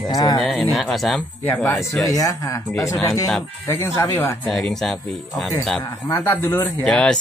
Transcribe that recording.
Baksonya enak, Pak Sam. Ya, bakso ya. Bakso daging sapi, Pak. Daging sapi, mantap. Mantap dulur ya. Jos.